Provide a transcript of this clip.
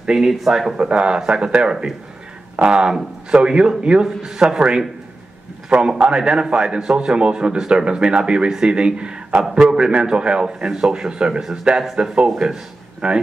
They need psychotherapy. So youth suffering from unidentified and socioemotional disturbance may not be receiving appropriate mental health and social services. That's the focus, right?